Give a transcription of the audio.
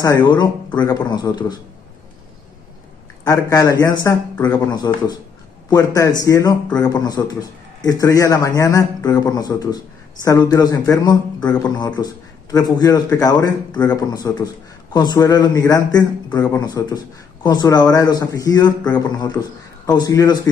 De oro, ruega por nosotros. Arca de la Alianza, ruega por nosotros. Puerta del cielo, ruega por nosotros. Estrella de la mañana, ruega por nosotros. Salud de los enfermos, ruega por nosotros. Refugio de los pecadores, ruega por nosotros. Consuelo de los migrantes, ruega por nosotros. Consoladora de los afligidos, ruega por nosotros. Auxilio de los